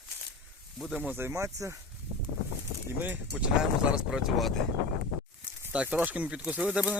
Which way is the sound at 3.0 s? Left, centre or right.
Right.